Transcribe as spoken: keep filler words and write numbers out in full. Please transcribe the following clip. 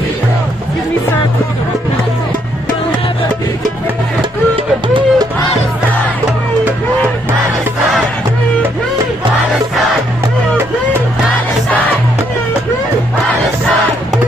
Excuse me, sir.